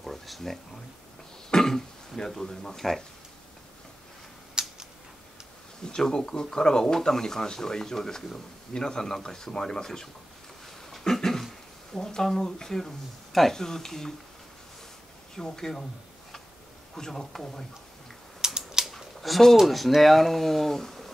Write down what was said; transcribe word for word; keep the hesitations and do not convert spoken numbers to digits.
ころですね。はい、ありがとうございます。はい。一応僕からは autumn に関しては以上ですけど、皆さん何か質問ありますでしょうか。 Autumn sale も引き続き、中央競馬も補助箱購買が。そうですね。あの。